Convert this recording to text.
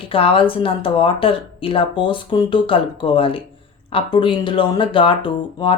కావాల్సినంత వాటర్ ఇలా పోసుకుంటూ కలుపుకోవాలి. అప్పుడు ఇందులో ఉన్న ఘాటు.